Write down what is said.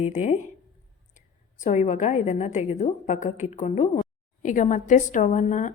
ಇದೆ. ಸೊ ಇವಾಗ ಇದನ್ನು ತೆಗೆದು ಪಕ್ಕಕ್ಕಿಟ್ಕೊಂಡು ಈಗ ಮತ್ತೆ ಸ್ಟವನ್ನು.